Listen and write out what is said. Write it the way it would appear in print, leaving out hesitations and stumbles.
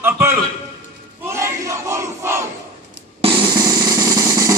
Apelu! Polegli na polu chwały!